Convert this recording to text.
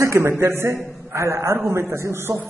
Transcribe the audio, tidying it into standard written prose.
Hay que meterse a la argumentación.